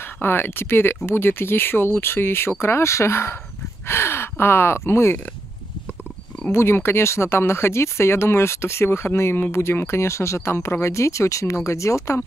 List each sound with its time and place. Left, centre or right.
0.0 s speech: left
6.5 s speech: left